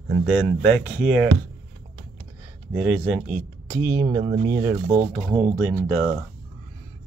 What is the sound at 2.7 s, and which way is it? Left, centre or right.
Speech, centre.